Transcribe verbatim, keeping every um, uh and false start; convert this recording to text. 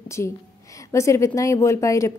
जी। वह सिर्फ इतना ही बोल पाई। जब।